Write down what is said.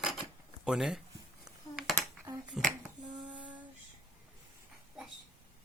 O ne? Arkadaşlar. Ver.